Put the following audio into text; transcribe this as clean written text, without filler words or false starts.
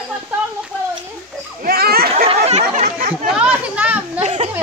No puedo ir. No, sin nada, no.